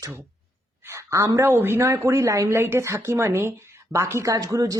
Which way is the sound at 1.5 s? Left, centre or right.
Right.